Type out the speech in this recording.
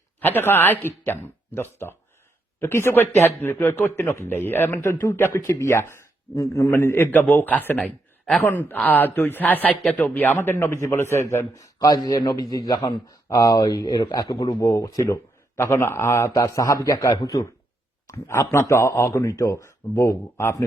হ্যাঁ, তখন আয় কিনতাম দোস্ত, তো কিছু করতে হাত করতে নকিলে মানে তো দুইটা কিছু বিয়া, মানে এক বউ কাছে নাই। এখন তুই সাইটটা তো বিয়া। আমাদের নবীজি বলেছে, কয় যে নবীজি যখন ওই এরকম এতগুলো বউ ছিল, তখন তার সাহাবিকা কয়, হুজুর আপনার তো অগণিত বউ, আপনি।